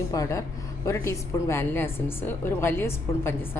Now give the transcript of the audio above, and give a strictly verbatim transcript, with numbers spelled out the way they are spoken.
Powder, ഒരു teaspoon vanilla essence, ഒരു വലിയ സ്പൂൺ പഞ്ചസാര.